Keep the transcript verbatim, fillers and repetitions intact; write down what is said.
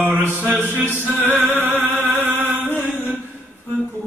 Arsă și se.